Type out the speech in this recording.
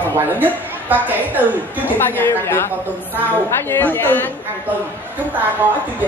Phần quà lớn nhất. Và kể từ chương trình nhạc đặc biệt vào tuần sau, thứ tư hàng tuần, chúng ta có chương trình.